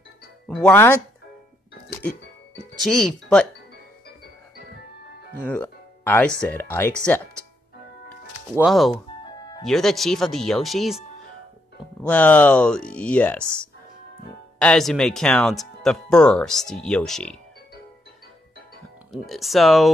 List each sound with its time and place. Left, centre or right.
0.5 s speech: centre
2.8 s speech: centre
5.4 s speech: centre
8.5 s speech: centre
9.2 s music: centre
9.7 s speech: centre
12.0 s speech: centre
19.1 s speech: centre